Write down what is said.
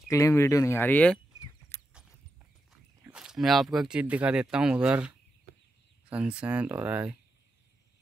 Clean video नहीं आ रही है। मैं आपको एक चीज़ दिखा देता हूँ, उधर सनसेट हो रहा है।